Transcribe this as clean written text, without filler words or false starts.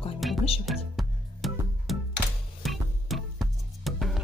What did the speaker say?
Руками вымешивать.